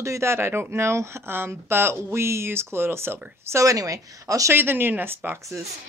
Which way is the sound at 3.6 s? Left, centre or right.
Right.